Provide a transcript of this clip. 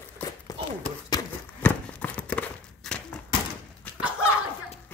Oh!